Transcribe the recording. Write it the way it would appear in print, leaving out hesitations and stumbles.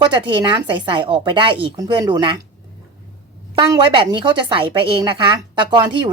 ก็จะเทน้ำใสๆออกไปได้อีกเพื่อนๆดูนะ ตั้งไว้แบบนี้เขาจะใสไปเองนะคะ ตะกอนที่อยู่